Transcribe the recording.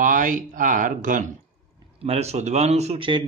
પાઈ R ઘન. મારે શોધવાનું શું છે?